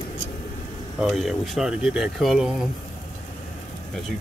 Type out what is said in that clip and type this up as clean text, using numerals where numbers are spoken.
Oh yeah, we started to get that color on them. As you